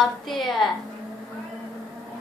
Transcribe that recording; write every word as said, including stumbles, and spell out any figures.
Partiye.